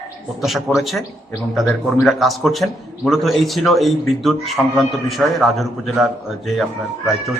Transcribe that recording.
প্রত্যাশা করেছে এবং তাদের কর্মীরা কাজ করছেন। মূলত এই ছিল এই বিদ্যুৎ সংক্রান্ত বিষয়ে রাজৈর উপজেলার যে আপনার প্রায়